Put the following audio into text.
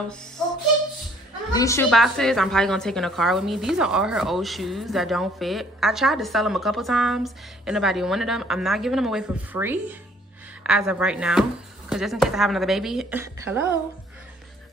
These shoe boxes, I'm probably gonna take in a car with me. These are all her old shoes that don't fit. I tried to sell them a couple times and nobody wanted them. I'm not giving them away for free as of right now, because just in case I have another baby, hello.